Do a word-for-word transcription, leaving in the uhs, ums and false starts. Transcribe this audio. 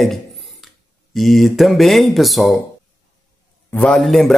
E também, pessoal, vale lembrar